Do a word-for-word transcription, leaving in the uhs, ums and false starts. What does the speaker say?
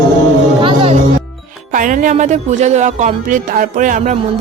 Finally আমাদের পূজা দেওয়া complete. তারপরে আমরা মন্দির।